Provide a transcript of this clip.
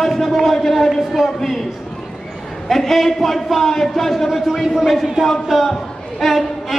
Judge number 1, can I have your score, please? An 8.5. Judge number 2, information counter, an